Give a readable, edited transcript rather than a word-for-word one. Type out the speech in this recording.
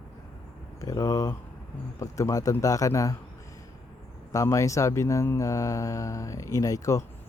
Pero pag tumatanda ka na, tama yung sabi ng inay ko.